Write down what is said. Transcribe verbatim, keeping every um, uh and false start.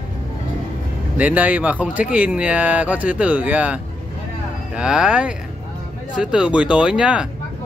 Đến đây mà không check in con sư tử kìa. Đấy, sư tử buổi tối nhá.